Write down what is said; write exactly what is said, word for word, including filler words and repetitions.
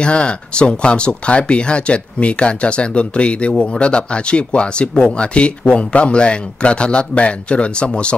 ห้า ส่งความสุขท้ายปี ห้าเจ็ด มีการจัดแสดงดนตรีในวงระดับอาชีพกว่า สิบ วงอาทิ วงปล้ำแรง กระทันลัดแบนเจริญสโมส